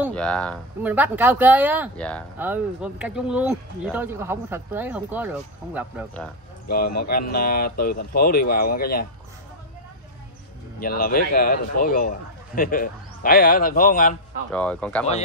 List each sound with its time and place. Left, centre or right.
0.0 s speech: centre
7.3 s speech: left
10.8 s speech: left
14.5 s speech: centre